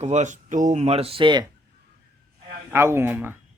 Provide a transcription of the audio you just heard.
વસ્તુ મળશે આવું આમાં.